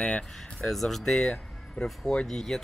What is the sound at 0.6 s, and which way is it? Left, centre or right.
Speech, centre.